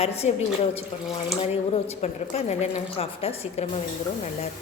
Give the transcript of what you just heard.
அரிசி எப்படி ஊற வச்சு பண்ணுவோம், அது மாதிரி ஊற வச்சு பண்ணுறப்ப நல்லா சாஃப்டாக சீக்கிரமாக வெந்துடும், நல்லாயிருக்கும்.